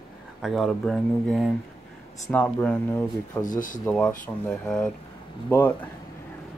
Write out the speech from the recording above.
I got a brand new game. It's not brand new because this is the last one they had, but